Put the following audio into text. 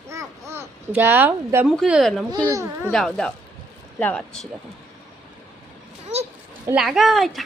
দাও দাও, মুখে দাও না, মুখে দাও দাও, লাগাচ্ছি দেখো, লাগাই।